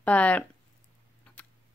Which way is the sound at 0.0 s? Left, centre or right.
Left.